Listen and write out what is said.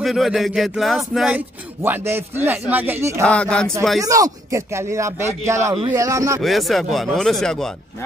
Even when they get last night. One day tonight, they might get the organ spice. You know, Kescali a big gal, a real and a. Where you say go on? Where you say go on?